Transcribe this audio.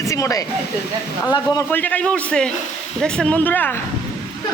মোটে। আল্লাহ গো, আমার কলজা কাইবা উঠছে। দেখছেন বন্ধুরা?